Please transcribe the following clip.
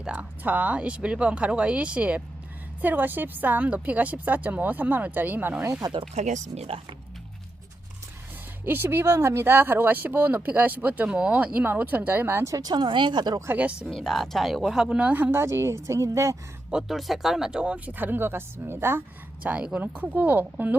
자, 21번 가로가 20, 세로가 13, 높이가 14.5, 3만원짜리 2만원에 가도록 하겠습니다. 22번 갑니다. 가로가 15, 높이가 15.5, 25,000원짜리 17,000원에 가도록 하겠습니다. 자, 요걸 화분은 한 가지 생긴데 꽃들 색깔만 조금씩 다른 것 같습니다. 자, 이거는 크고.